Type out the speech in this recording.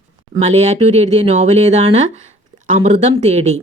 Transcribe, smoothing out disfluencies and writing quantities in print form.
മലയാറ്റൂർ എഴുതിയ നോവൽ ഏതാണ്? അമൃതം തേടി.